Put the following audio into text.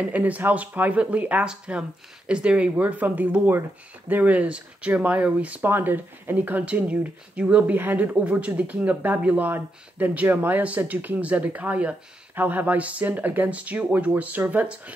In his house privately asked him, "Is there a word from the Lord?" "There is," Jeremiah responded, and he continued, "You will be handed over to the king of Babylon." Then Jeremiah said to King Zedekiah, "How have I sinned against you or your servants?